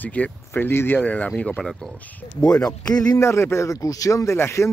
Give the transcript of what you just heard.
Así que feliz Día del Amigo para todos. Bueno, qué linda repercusión de la gente.